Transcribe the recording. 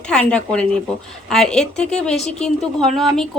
ঠান্ডা করে নেব। আর এর থেকে বেশি কিন্তু ঘন আমি